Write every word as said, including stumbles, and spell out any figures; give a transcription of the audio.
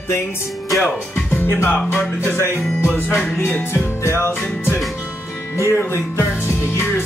Things go in my heart because they was hurting me in two thousand two. Nearly thirteen years.